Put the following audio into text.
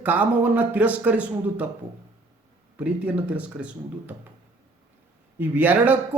ಕಾಮವನ್ನು ತಿರಸ್ಕರಿಸುವುದು ತಪ್ಪು, ಪ್ರೀತಿಯನ್ನು ತಿರಸ್ಕರಿಸುವುದು ತಪ್ಪು. ಇವೆರಡಕ್ಕೂ.